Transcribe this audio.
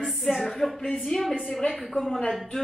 C'est un pur plaisir, mais c'est vrai que comme on a deux